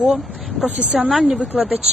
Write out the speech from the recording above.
Професіональні викладачі.